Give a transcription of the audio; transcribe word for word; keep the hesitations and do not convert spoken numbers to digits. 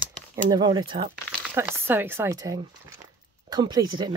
In the roll it up. That's so exciting. Completed it.